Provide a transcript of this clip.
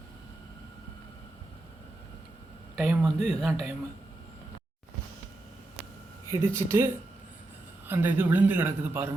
Time வந்து இதுதான் time. இடிச்சிட்டு அந்த இது விழுந்து கிடக்குது பாருங்கள்.